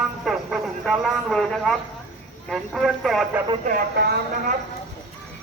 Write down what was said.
ส่งไปถึงด้านล่างเลยนะครับ เห็นเพื่อนจอดอย่าไปจอดตามนะครับ